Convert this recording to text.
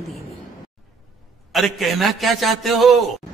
দিইনি। अरे कहना क्या चाहते हो?